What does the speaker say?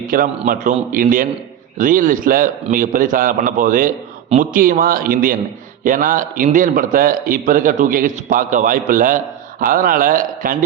விக்ரம் மற்றும் Indian real லிஸ்ட்டில் மிகப்பெரிய சாதனை பண்ண போகுது. முக்கியமாக இந்தியன். ஏன்னா இந்தியன் படத்தை இப்போ இருக்க 2K kids பார்க்க வாய்ப்பில்லை. அதனால் கண்டிப்பாக.